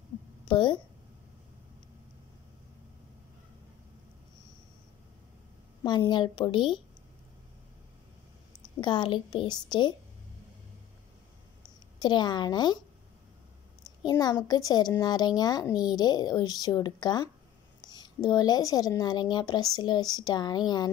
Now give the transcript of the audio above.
ഉപ്പ്, മഞ്ഞൾപ്പൊടി, garlic paste ഇത്രയാണ്. ഇനി നമുക്ക് ചെറുനാരങ്ങ നീര് ഒഴിച്ചു കൊടുക്കാം. അതുപോലെ ചെറുനാരങ്ങ പ്രസ്സിൽ വെച്ചിട്ടാണ് ഞാൻ.